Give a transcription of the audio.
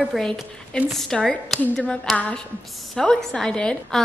Break and start Kingdom of Ash. I'm so excited.